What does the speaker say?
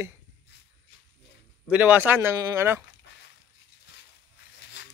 Binawasan ng ano?